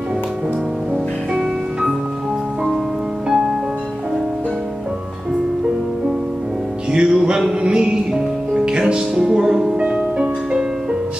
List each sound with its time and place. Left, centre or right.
3.3 s music: centre
6.9 s music: right
7.6 s music: right
9.8 s music: right